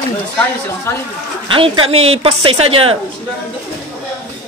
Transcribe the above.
Angkat mi, passai saja.